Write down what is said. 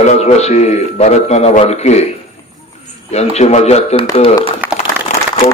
कैलासवासी भारतनाना भालके यांचे माझे अत्यंत.